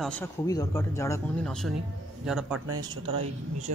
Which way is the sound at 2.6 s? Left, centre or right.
Right.